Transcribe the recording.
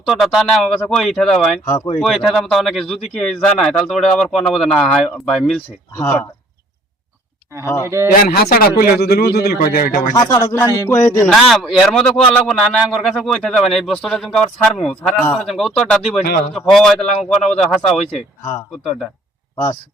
উত্তরটা তা না আমার কাছে কই ইঠে যাবাই। হ্যাঁ, কই কই ইঠে যাবো, তা অনেকে যদি কি জানায় তাহলে তো ওটা আবার কোন বোধ না হয় ভাই মিলছে উত্তরটা। হ্যাঁ। এখন হাসাটা কইলে যদি কই দেয় ওইটা ভাই। হাসাটা যদি আমি কয়ে দিই না, এর মধ্যে কোয়া লাগবো না, না আমার কাছে কইতে যাবেন এই বস্তুটা তুমি আবার ছাড়মু, ছাড়ার পরে তুমি উত্তরটা দিব, হয় তাহলে আমার কোন বোধ হাসা হয়েছে উত্তরটা। বাস।